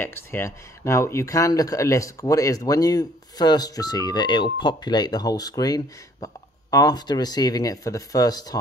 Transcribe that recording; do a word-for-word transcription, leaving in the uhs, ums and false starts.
Next here. Now you can look at a list. What it is, when you first receive it, it will populate the whole screen, but after receiving it for the first time,